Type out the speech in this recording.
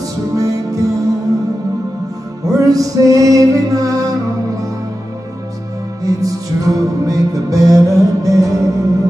We're making, we're saving our own lives. It's true, make a better day.